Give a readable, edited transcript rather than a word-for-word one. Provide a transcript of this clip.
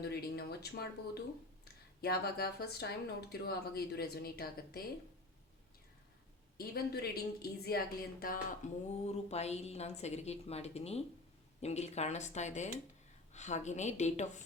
ರೀಡಿಂಗ್ನ watch ಮಾಡಬಹುದು. ಯಾವಾಗ first time ನೋಡ್ತಿರೋ ಆವಾಗ ಇದು ರೆಸೊನೇಟ್ ಆಗುತ್ತೆ. ಈ ಒಂದು ರೀಡಿಂಗ್ ಈಸಿ ಆಗಲಿ ಅಂತ ಮೂರು ಪೈಲ್ ನಾನು ಸೆಗ್ರಿಗೇಟ್ ಮಾಡಿದ್ದೀನಿ, ನಿಮ್ಗೆ ಇಲ್ಲಿ ಕಾಣಿಸ್ತಾ ಇದೆ. ಹಾಗೆಯೇ ಡೇಟ್ ಆಫ್